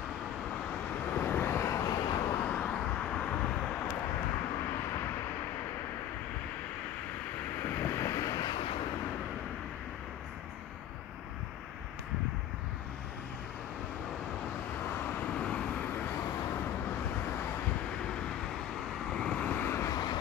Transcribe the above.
(no speech)